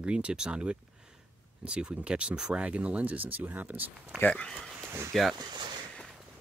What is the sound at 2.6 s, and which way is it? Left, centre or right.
Speech, right.